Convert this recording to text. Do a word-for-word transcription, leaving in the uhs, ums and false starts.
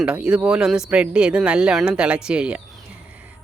ഉണ്ടോ, ഇതുപോലെ ഒന്ന് സ്പ്രെഡ് ചെയ്ത് നല്ലവണ്ണം തിളച്ച് കഴിയുക.